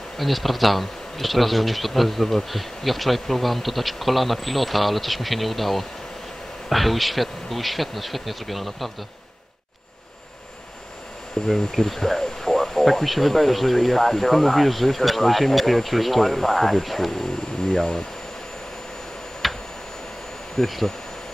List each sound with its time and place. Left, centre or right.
0.2 s speech: centre
11.4 s speech: centre
19.4 s tick-tock: centre
20.5 s speech: centre